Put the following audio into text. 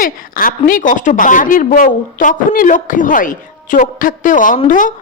আপনি কষ্ট পাবেন। বাড়ির বউ তখনই লক্ষ্মী হয়, চোখ থাকতে অন্ধ।